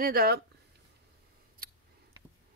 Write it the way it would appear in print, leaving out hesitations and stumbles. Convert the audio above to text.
It up.